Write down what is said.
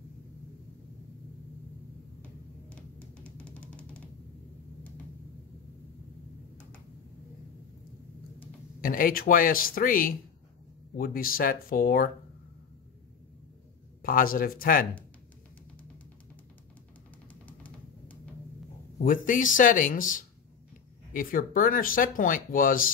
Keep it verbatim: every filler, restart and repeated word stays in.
And H Y S three would be set for positive ten. With these settings, if your burner set point was